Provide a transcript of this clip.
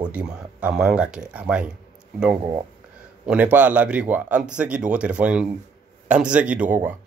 D'i ma, a man ka kɛ, a man ɲi. Donc on n'est pas à l'abri quoi. An tɛ se k'i dogo téléphone, an tɛ se k'i dogo quoi.